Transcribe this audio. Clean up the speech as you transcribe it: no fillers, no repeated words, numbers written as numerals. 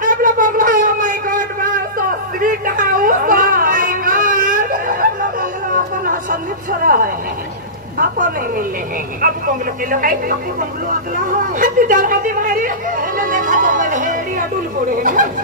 आपला बंगलो है, oh my God, wow, so sweet house, oh my God. आपला bungalow अपन हा संदीप सरा है। आपो नहीं मिलने हैं। आपको बंगलो केलो है? आपको बंगलो अगला है। हाँ, तू चल हाथी मारी। पहले देखा तो पहले हेड़ी अडुल पड़े है।